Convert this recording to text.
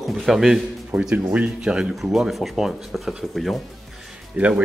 On peut fermer pour éviter le bruit qui arrive du couloir, mais franchement, c'est pas très très bruyant. Et là, vous voyez.